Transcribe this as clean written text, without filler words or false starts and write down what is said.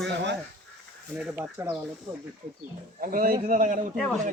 মানে এটা বাচ্চাটা ভালো তো দুধ।